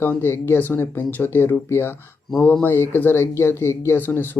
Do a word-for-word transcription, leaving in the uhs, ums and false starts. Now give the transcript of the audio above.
એકાવનથી અગિયારસો ને પંચોતેર રૂપિયા. મહુવામાં એક હજાર અગિયારથી અગિયારસો ને.